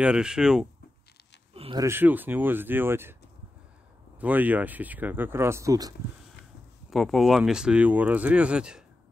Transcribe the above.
Я решил с него сделать два ящичка. Как раз тут пополам, если его разрезать.